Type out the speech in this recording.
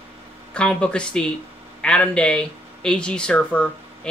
Comic Book Aesthete, Adam Day, AG Surfer,